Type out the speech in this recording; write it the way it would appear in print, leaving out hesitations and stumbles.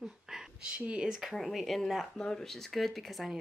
She is currently in nap mode, which is good because I need